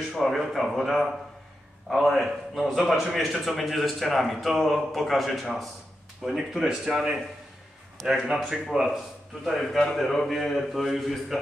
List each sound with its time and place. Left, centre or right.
0.2 s a man's voice: centre
8.3 s a man's voice: centre